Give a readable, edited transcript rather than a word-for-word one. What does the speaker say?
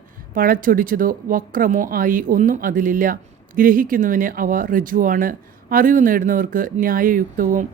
വളച്ചൊടിച്ചതോ വക്രമോ ആയി ഒന്നും അതിലില്ല. ഗ്രഹിക്കുന്നവന് അവ ഋജുവാണ്, അറിവ് നേടുന്നവർക്ക് ന്യായയുക്തവും.